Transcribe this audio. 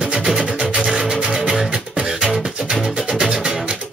(no speech)